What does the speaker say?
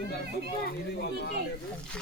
జరపడం అనేది వాళ్ళు రాలేదు.